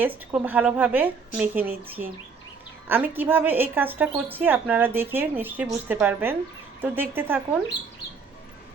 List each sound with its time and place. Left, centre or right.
0.3 s a woman's voice: centre